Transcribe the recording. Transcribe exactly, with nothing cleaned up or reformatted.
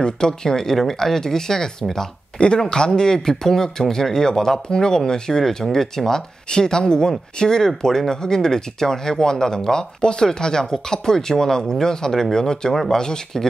루터 킹의 이름이 알려지기 시작했습니다. 이들은 간디의 비폭력 정신을 이어받아 폭력 없는 시위를 전개했지만 시 당국은 시위를 벌이는 흑인들의 직장을 해고한다던가 버스를 타지 않고 카풀 지원한 운전사들의 면허증을 말소시키기도